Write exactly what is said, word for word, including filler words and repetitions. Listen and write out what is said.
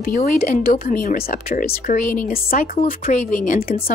Opioid and dopamine receptors, creating a cycle of craving and consumption.